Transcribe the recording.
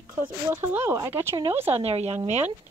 Closer. Well, hello. I got your nose on there, young man.